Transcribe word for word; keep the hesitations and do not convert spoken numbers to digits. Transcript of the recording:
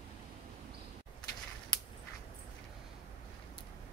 (no speech)